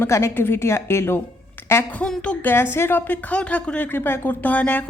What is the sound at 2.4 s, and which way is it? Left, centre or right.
Speech, left.